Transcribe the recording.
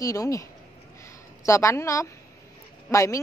Đúng nhỉ? Giờ bán 70.